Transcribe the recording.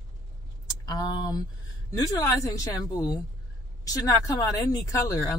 Neutralizing shampoo should not come out any color.